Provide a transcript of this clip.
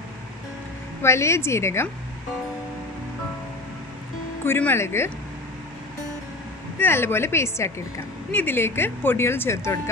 വലിയ ജീരകം, കുരുമുളക്, ഇത് നല്ലപോലെ പേസ്റ്റാക്കി എടുക്കാം. ഇനി ഇതിലേക്ക് പൊടികൾ ചേർത്ത് കൊടുക്കാം.